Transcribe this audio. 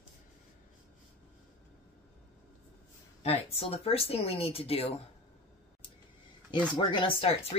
All right, so the first thing we need to do is we're going to start 3